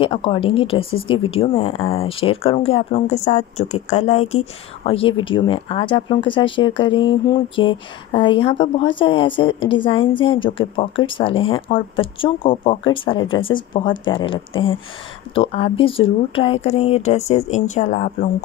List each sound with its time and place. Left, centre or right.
0.0 s speech: left